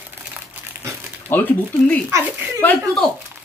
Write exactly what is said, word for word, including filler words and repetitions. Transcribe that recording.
아, 왜 이렇게 못 뜯니? 아니, 크림. 빨리 뜯어!